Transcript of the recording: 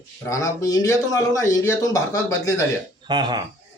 राहणार मी इंडियातून आलो ना, इंडियातून भारतात बदली झाली आहे. हां हां.